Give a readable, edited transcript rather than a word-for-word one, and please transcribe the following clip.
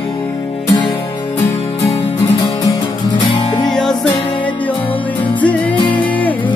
တရားစိတ်နဲ့ပြောလင်းခြင်း။